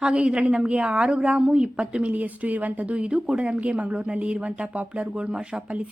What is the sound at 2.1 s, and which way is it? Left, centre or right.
Speech, right.